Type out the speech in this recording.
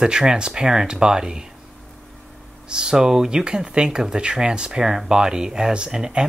The transparent body. So you can think of the transparent body as an